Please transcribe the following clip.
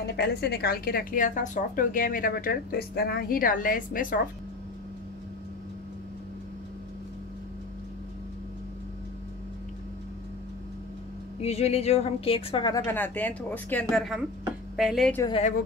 मैंने पहले से निकाल के रख लिया था, सॉफ्ट हो गया है मेरा बटर, तो इस तरह ही डालना है इसमें सॉफ्ट। यूजुअली जो हम केक्स वगैरह बनाते हैं तो उसके अंदर हम पहले जो है वो